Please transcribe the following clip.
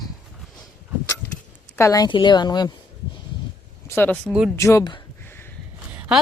કાલ અહીંથી લેવાનું એમ. સરસ, ગુડ જોબ.